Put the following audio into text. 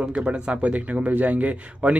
के बटन आपको देखने को मिल जाएंगे। और।